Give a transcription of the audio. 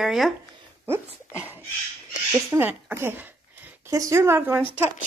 Area. Whoops. Just a minute. Okay. Kiss your loved ones. Touch.